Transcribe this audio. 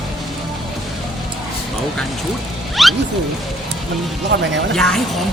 เบากันชุด โอ้โหมันรอดไปไงวะเนี่ย ย้ายของ